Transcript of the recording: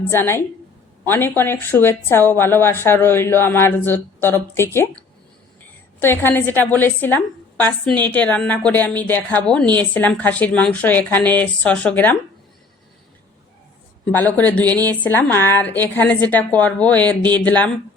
জানাই। অনেক অনেক শুভেচ্ছা ও ভালোবাসা রইল আমার তরফ থেকে। তো এখানে যেটা বলেছিলাম, 5 মিনিটে রান্না করে আমি দেখাবো। নিয়েছিলাম খাসির মাংস এখানে 600 গ্রাম, ভালো করে ধুয়ে নিয়েছিলাম। আর এখানে যেটা করব, এ দিয়ে দিলাম।